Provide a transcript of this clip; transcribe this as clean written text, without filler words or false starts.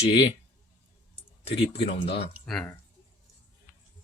되게 이쁘게 나온다. 네.